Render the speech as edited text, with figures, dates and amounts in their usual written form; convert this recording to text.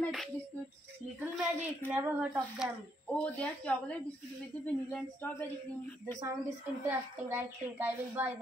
Magic biscuits. Little Magic, never heard of them. Oh, they are chocolate biscuits with vanilla and strawberry cream. The sound is interesting. I think I will buy.